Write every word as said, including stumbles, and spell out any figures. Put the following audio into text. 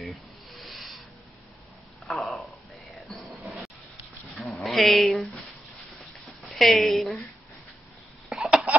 Oh, man. Pain. Pain.